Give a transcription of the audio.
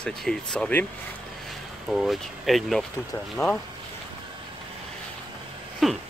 Egy hét szabi, hogy egy nap tutenna.